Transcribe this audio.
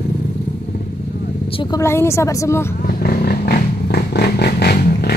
Cukuplah ini sahabat semua.